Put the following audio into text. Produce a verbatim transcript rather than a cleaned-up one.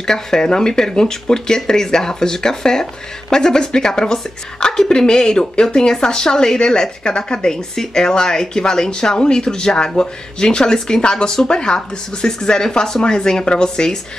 Café. Não me pergunte por que três garrafas de café, mas eu vou explicar pra vocês. Aqui primeiro eu tenho essa chaleira elétrica da Cadence, ela é equivalente a um litro de água. Gente, ela esquenta água super rápido, se vocês quiserem eu faço uma resenha pra vocês.